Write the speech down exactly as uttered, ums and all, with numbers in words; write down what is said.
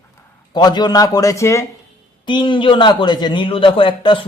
কজনা করেছে? তিনজনা করেছে। নীলু দেখো একটা।